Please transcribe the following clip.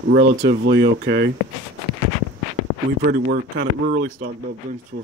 Relatively okay. We're really stocked up thanks to a